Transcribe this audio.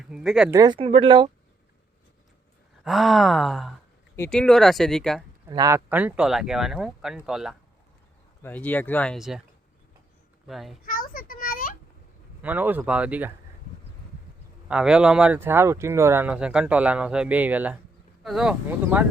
દીકા, dress બદલાવો. હા, એ ટિંડોરા છે દીકા, અને આ કંટોલા કહેવાના. હું કંટોલા હજી એક જો અહીં છે, જો અહીં. ખાવું છે તમારે? મને ઓછું ભાવે દીકા. આ વેલો અમારે સારું ટિંડોરાનો છે, કંટોલાનો છે, બે વેલા. જો હું તો મારે.